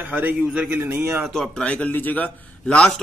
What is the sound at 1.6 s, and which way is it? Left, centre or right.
A man's voice, left.